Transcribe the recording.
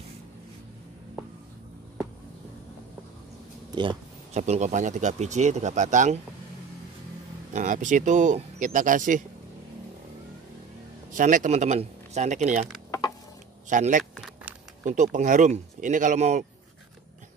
Ya, sabun kopanya 3 biji, 3 batang. Nah, habis itu kita kasih sunlight teman-teman. Sunlight ini ya. Sunlight untuk pengharum. Ini kalau mau